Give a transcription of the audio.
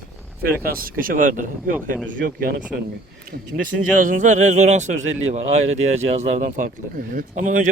Frekans çıkışı vardır. Yok henüz yok, yanıp sönmüyor. Şimdi sizin cihazınızda rezonans özelliği var. Ayrı diğer cihazlardan farklı. Evet. Ama önce